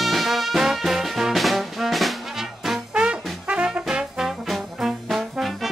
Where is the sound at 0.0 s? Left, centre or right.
Centre.